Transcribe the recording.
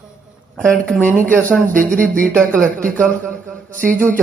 and Communication, degree BTech Electrical, CU.